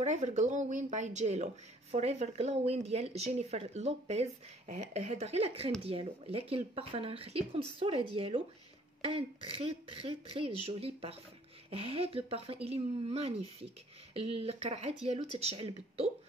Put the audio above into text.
Forever Glowing by J.Lo، Forever Glowing ديال جينيفر لوبيز. هذا غير la crème ديالو، لكن البارفان أنا نخلي لكم الصورة ديالو. Un très très très joli parfum. هاد le parfum il est magnifique. القرعة ديالو تتشعل بالضو.